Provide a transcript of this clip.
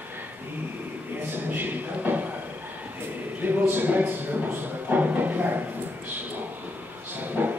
di essere usciti dal mare, le conseguenze sarebbero state ancora più gravi di quelle che sono state.